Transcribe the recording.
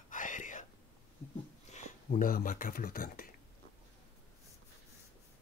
Aérea. Una hamaca flotante.